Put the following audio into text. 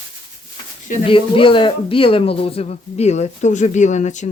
Ще не молозиво. Біле молозиво. Біле, то вже біле починає.